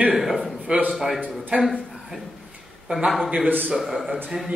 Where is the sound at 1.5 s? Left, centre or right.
Right.